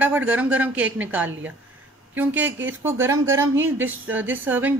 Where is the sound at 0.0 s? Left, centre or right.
Centre.